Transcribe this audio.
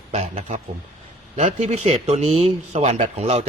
18 นะครับผม และที่พิเศษตัวนี้สว่านแบตของเราจะ